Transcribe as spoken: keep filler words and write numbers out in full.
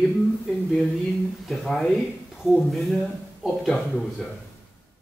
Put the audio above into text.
Leben in Berlin drei Promille Obdachlose.